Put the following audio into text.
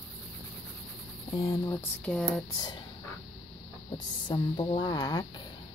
And let's get with some black.